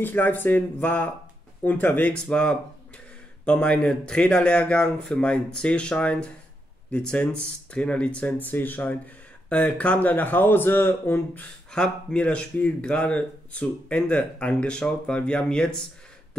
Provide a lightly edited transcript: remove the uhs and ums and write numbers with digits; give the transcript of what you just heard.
Nicht live sehen, war unterwegs, war bei meinem Trainerlehrgang für meinen C-Schein, Lizenz, Trainerlizenz, C-Schein, kam dann nach Hause und habe mir das Spiel gerade zu Ende angeschaut, weil wir haben jetzt